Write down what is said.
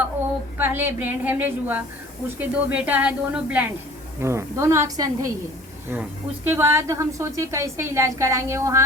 वो पहले brain haemorrhage हुआ, उसके दो बेटा है, दोनों ब्लाइंड है, दोनों आँख से अंधे ही है। उसके बाद हम सोचे कैसे इलाज कराएंगे। वहाँ।